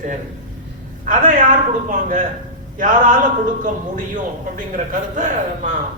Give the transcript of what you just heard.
தேவை. அதை யார் கொடுப்பாங்க, யாரால கொடுக்க முடியும் அப்படிங்கிற கருத்தை நான்.